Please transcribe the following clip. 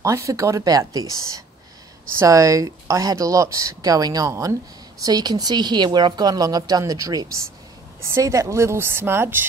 I forgot about this. So I had a lot going on. So you can see here where I've gone along, I've done the drips. See that little smudge?